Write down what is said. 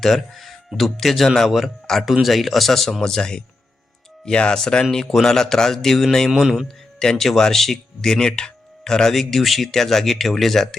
तर दुभते जनावर आटून जाईल असा समज आहे. या आसरांनी कोणाला त्रास देऊ नये म्हणून त्यांचे वार्षिक देणे ठराविक दिवशी त्या जागी ठेवले जाते.